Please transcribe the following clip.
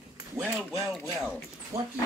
Well, well, well. What do